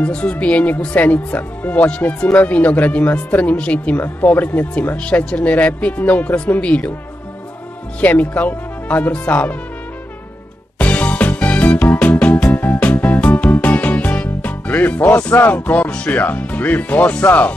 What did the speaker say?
Za suzbijanje gusenica u voćnjacima, vinogradima, strnim žitima, povrtnjacima, šećernoj repi, na ukrasnom bilju. Hemikal Agrosava. Glifosal, komšija, glifosal.